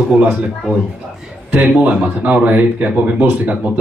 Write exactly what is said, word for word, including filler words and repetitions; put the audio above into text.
Sukulaisille poimii. Tein molemmat, naura ja itkeä ja poimin mustikat, mutta.